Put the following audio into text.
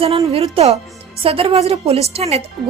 जणांविरुद्ध सदर बाजार पोलीस ठाण्यात.